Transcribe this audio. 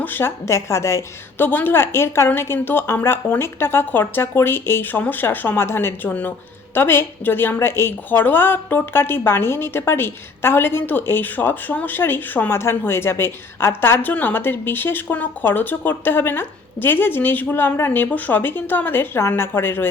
সমস্যা দেখা দেয়। তো বন্ধুরা, এর কারণে কিন্তু আমরা অনেক টাকা খরচা করি এই সমস্যা সমাধানের জন্য। তবে যদি আমরা এই ঘরোয়া টোটকাটি বানিয়ে নিতে পারি, তাহলে কিন্তু এই সব সমস্যারই সমাধান হয়ে যাবে। আর তার জন্য আমাদের বিশেষ কোনো খরচও করতে হবে না। যে যে জিনিসগুলো আমরা নেব সবই কিন্তু আমাদের রান্নাঘরে রয়েছে।